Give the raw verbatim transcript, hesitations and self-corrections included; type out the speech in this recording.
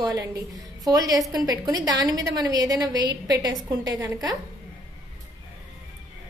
Fold చేసుకుని పెట్టుకుని దాని మీద మనం ఏదైనా వెయిట్ పెట్టేసుకుంటే కనుక.